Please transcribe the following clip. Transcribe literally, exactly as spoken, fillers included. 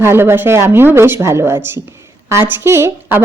ভালোবাসায় আমিও বেশ ভালো আছি। আজকে আবার।